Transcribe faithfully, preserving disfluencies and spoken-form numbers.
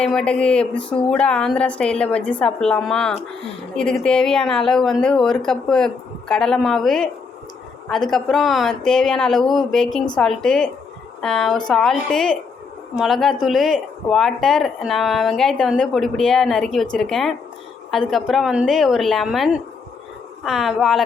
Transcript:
கிளைமேட்டுக்கு எப்படி சூடாக ஆந்திரா ஸ்டைலில் பஜ்ஜி சாப்பிட்லாமா? இதுக்கு தேவையான அளவு வந்து ஒரு கப்பு கடலை மாவு, அதுக்கப்புறம் தேவையான அளவு baking salt, salt, மிளகாத்தூள், வாட்டர். நான் வெங்காயத்தை வந்து பொடி பொடியாக நறுக்கி வச்சுருக்கேன். அதுக்கப்புறம் வந்து ஒரு லெமன், வாழை.